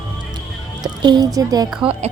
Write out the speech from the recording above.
তো এই যে দেখো।